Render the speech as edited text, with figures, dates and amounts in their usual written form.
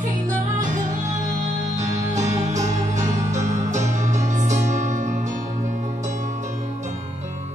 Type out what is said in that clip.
In our hands.